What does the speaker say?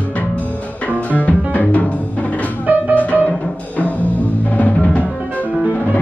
(no speech)